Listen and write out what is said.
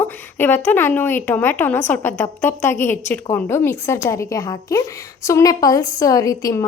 ಇವತ್ತು ನಾನು ಈ ಟೊಮೆಟೊನ ಸ್ವಲ್ಪ ದಪ್ಪ ದಪ್ಪದಾಗಿ ಹೆಚ್ಚಿಟ್ಕೊಂಡು ಮಿಕ್ಸರ್ ಜಾರಿಗೆ ಹಾಕಿ ಸುಮ್ಮನೆ ಪಲ್ಸ್ ರೀತಿ.